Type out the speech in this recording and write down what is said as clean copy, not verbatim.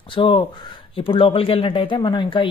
so ఇప్పుడు లోపలికి వెళ్ళినట్టయితే మనం ఇంకా